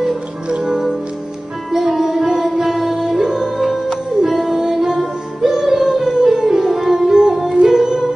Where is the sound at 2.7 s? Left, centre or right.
Centre.